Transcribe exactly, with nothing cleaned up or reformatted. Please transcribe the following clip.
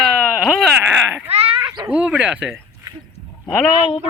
હવે ઉપડ્યા છે. હાલો. ઉપડ.